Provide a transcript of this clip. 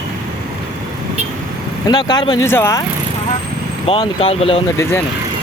ఇందాక కారు పని చూసావా? బాగుంది కారు, భలే ఉంది డిజైన్.